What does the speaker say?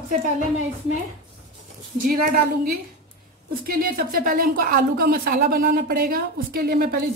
सबसे पहले मैं इसमें जीरा डालूंगी। उसके लिए सबसे पहले हमको आलू का मसाला बनाना पड़ेगा। उसके लिए मैं पहले